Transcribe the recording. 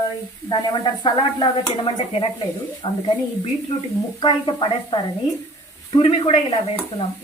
దాన్ని ఏమంటారు, సలాడ్ లాగా తినమంటే తినట్లేదు. అందుకని ఈ బీట్రూట్ ముక్క అయితే పడేస్తారని తురిమి కూడా ఇలా వేస్తున్నాం.